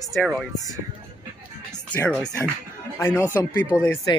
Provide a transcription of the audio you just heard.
Steroids. Steroids. I know some people, they say,